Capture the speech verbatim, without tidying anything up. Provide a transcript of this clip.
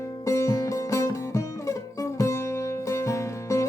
(no speech)